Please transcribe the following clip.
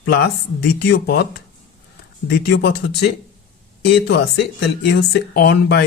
Plus দ্বিতীয় পদ হচ্ছে এ তো আছে, তাহলে এ হচ্ছে 1 বাই।